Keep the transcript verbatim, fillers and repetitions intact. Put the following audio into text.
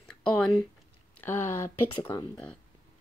on uh, Pixelgram, but.